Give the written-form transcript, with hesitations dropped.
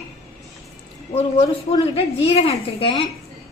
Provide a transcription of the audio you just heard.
ஒரு ஸ்பூனுக்கிட்ட ஜீரகம் எடுத்திருக்கேன்.